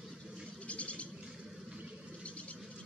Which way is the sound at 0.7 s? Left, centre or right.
Left.